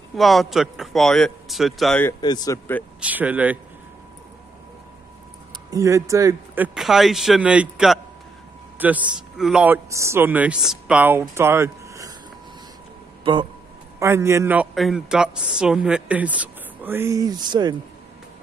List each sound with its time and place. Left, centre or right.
0.1 s a man's voice: centre
2.2 s speech: centre
3.0 s a man's voice: centre
5.7 s a man's voice: centre
13.2 s a man's voice: right